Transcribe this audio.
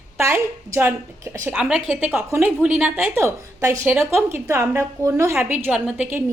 তাই আমরা খেতে কখনোই ভুলি না, তাই তো? তাই সেরকম কিন্তু আমরা কোনো হ্যাবিট জন্ম থেকে।